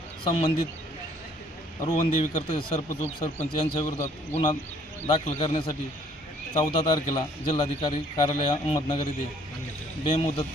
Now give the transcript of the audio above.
संबंधित रोहनदेवी करते सरपंच, उपसरपंच यांच्या विरोधात गुन्हा दाखल करण्यासाठी 14 तारखेला जिल्हाधिकारी कार्यालय अहमदनगर येथे बेमुदत.